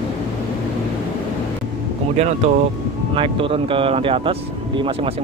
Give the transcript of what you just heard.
Kemudian untuk naik turun ke lantai atas di masing-masing.